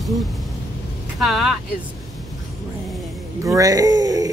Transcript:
Ka is gray. Gray.